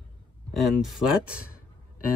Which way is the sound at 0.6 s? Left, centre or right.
Centre.